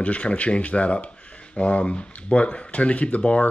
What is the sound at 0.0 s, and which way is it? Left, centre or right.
Speech, left.